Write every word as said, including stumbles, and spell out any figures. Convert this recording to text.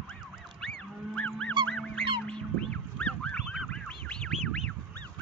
(no speech)